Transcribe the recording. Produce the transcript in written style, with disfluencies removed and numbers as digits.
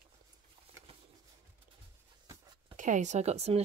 Okay, so I got some